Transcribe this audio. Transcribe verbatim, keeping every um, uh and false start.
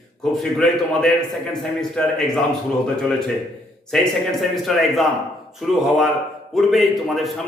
খুব শীঘ্রই তোমাদের second semester exam শুরু হতে চলেছে। সেই second semester exam শুরু হওয়ার পূর্বেই তোমাদের সামনে।